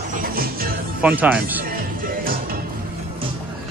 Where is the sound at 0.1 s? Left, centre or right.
Right.